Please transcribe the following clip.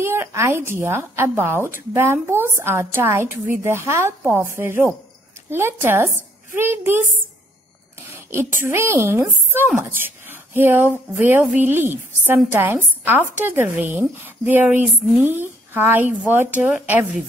Clear idea about bamboos are tied with the help of a rope. Let us read this. It rains so much here where we live. Sometimes after the rain, there is knee-high water everywhere.